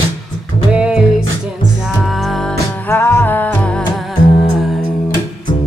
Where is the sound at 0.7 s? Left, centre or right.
Centre.